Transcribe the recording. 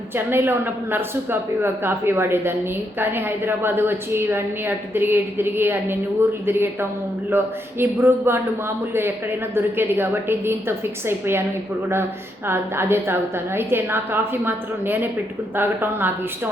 చెన్నైలో ఉన్నప్పుడు nurse coffee వాడేదాన్ని. కానీ హైదరాబాదు వచ్చి ఇవన్నీ అటు తిరిగి ఇటు తిరిగి అన్ని ఊర్లు తిరిగేటంలో ఈ బ్రూక్ బాండ్ మామూలుగా ఎక్కడైనా దొరికేది కాబట్టి దీంతో ఫిక్స్ అయిపోయాను. ఇప్పుడు కూడా అదే తాగుతాను. అయితే నా కాఫీ మాత్రం నేనే పెట్టుకుని తాగటం నాకు ఇష్టం.